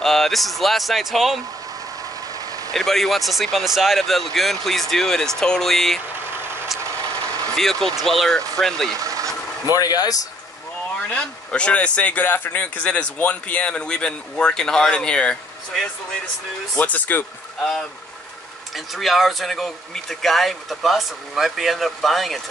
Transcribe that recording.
This is last night's home. Anybody who wants to sleep on the side of the lagoon, please do. It is totally vehicle dweller friendly. Morning, guys. Morning. Or should I say good afternoon, because it is 1 p.m. and we've been working hard in here. So here's the latest news. What's the scoop? In 3 hours, we're going to go meet the guy with the bus, and we might be end up buying it.